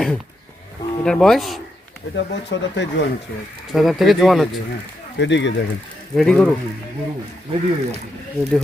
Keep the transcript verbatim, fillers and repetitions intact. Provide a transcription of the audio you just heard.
এটার বয়স? এটা বছর ছ দাঁত থেকে জোয়ান হচ্ছে। ছয় দাঁত থেকে জোয়ান হচ্ছে। হ্যাঁ, রেডি কে দেখেন। রেডি গরু। গরু রেডি হয়ে যাচ্ছে। রেডি।